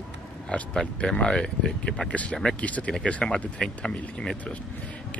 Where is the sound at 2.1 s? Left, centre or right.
Left.